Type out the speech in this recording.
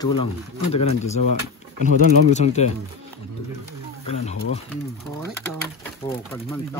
Tulang ang te kanan ti zawa kan ho don lo mi chang te kanan ho. Kan man.